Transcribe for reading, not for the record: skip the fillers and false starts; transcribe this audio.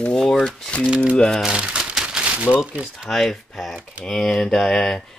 War 2 Locust Hive Pack, and I